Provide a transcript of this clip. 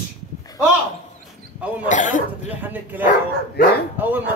اقعد. أول مرحلة في تطليع حن الكلاب اهو. إيه؟ أول.